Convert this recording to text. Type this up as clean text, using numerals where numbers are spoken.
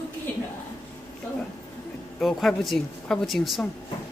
哦，快不金，快不金送。